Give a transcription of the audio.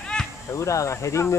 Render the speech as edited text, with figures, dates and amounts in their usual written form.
ウラーがヘディング。